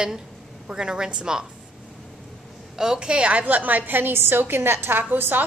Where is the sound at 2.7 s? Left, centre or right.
Centre.